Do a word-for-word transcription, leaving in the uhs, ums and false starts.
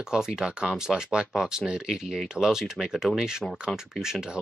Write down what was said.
Ko-fi dot com slash blackboxned eighty-eight allows you to make a donation or contribution to help.